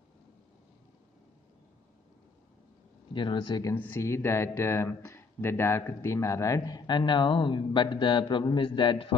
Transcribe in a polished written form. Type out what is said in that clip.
Here also you can see that the dark theme arrived. And now, but the problem is that